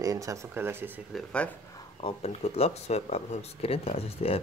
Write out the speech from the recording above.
In Samsung Galaxy Z Flip 5, open Good Lock, swipe up home screen to access the app.